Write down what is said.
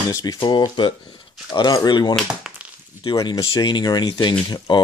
This before, but I don't really want to do any machining or anything.